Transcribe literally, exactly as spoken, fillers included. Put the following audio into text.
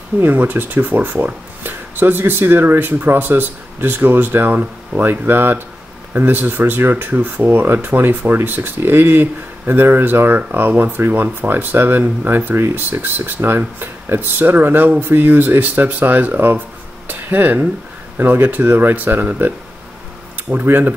Which is two four four. So as you can see, the iteration process just goes down like that. And this is for zero, two, four, uh, twenty, forty, sixty, eighty. And there is our uh, one three one five seven, nine three six six nine, et cetera. Now if we use a step size of ten, and I'll get to the right side in a bit, what we end up